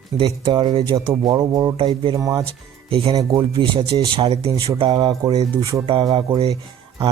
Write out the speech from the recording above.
দেখতে পারবে যত বড় বড় টাইপের মাছ। এখানে গোলপিস আছে 350 টাকা করে, 200 টাকা করে। আর।